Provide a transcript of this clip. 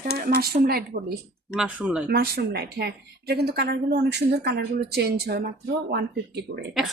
Mushroom light বলি। Mushroom light. Mushroom light, হ্যাঁ। এটা কিন্তু কালারগুলো অনেক সুন্দর, কালারগুলো চেঞ্জ হয়, মাত্র 150 করে এটা।